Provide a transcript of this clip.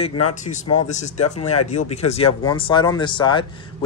Not too small. This is definitely ideal because you have one slide on this side.